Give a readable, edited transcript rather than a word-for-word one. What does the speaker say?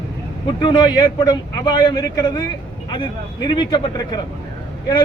புற்றுநோய் ஏற்படும் அபாயம் இருக்கிறது, அது நிரூபிக்கப்பட்டிருக்கிறது. எனவே.